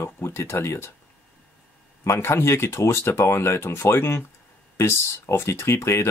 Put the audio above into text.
Noch gut detailliert. Man kann hier getrost der Bauanleitung folgen, bis auf die Triebräder.